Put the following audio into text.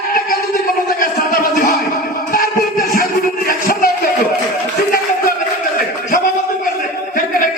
টাকা যদি কোনো জায়গায় চাঁদাবাজি হয়, তার বিরুদ্ধে সাংগঠনিক অ্যাকশন নেওয়ার জন্য চিন্তা করতে হবে কাছে, সভাপতির কাছে, সেক্রেটারির।